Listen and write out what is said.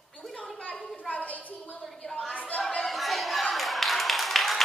Do we know anybody who can drive an 18-wheeler to get all this stuff down to Tijuana?